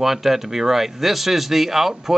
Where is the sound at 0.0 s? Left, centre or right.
Centre.